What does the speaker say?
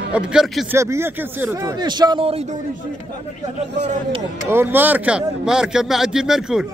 بقر كسابيه كنسير. les Charolais d'origine. والماركه ماركة ما عندي ما نكون.